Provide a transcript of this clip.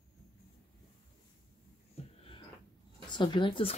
So if you like this